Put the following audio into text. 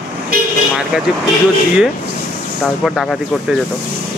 তো মায়ের কাছে পুজো দিয়ে তারপর ডাকাতি করতে যেত।